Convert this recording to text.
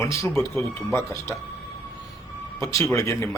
ಮನುಷ್ಯರು ಬದುಕೋದು ತುಂಬಾ ಕಷ್ಟ. ಪಕ್ಷಿಗಳಿಗೆ ನಿಮ್ಮ.